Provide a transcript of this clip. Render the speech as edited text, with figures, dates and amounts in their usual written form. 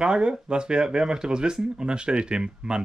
Frage, wer möchte was wissen? Und dann stelle ich dem Mann.